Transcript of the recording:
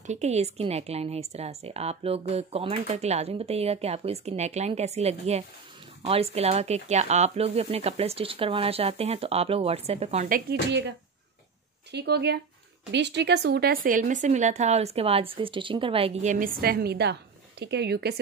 ठीक है, ये इसकी नेक लाइन है इस तरह से। आप लोग कमेंट करके लाजमी बताइएगा कि आपको इसकी नेक लाइन कैसी लगी है। और इसके अलावा कि क्या आप लोग भी अपने कपड़े स्टिच करवाना चाहते हैं तो आप लोग व्हाट्सएप पे कांटेक्ट कीजिएगा। ठीक हो गया। बीच ट्री का सूट है, सेल में से मिला था और उसके बाद इसकी स्टिचिंग करवाई गई है मिस फहमीदा, ठीक है, यूके से।